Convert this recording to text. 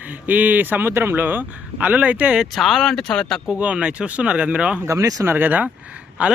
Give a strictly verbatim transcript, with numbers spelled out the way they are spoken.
ఈ సముద్రంలో అలలు అయితే చాలా అంటే చాలా తక్కువగా ఉన్నాయి. చూస్తున్నారు కదా మీరు, గమనిస్తున్నారు కదా. అలలు.